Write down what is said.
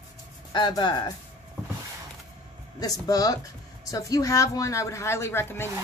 of this book. So if you have one, I would highly recommend